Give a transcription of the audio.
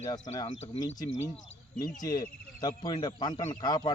చేస్తున్నాయి. అంతకు మించి మించి మించి తప్పు ఉండే పంటను కాపాడు.